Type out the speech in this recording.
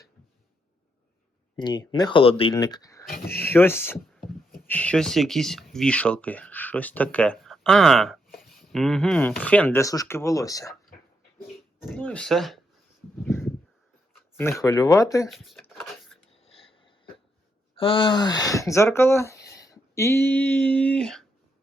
Ні, не холодильник. Щось якісь вішалки. Щось таке. А, угу, фен для сушки волосся. Ну і все. Не хвилювати. А, дзеркало. І.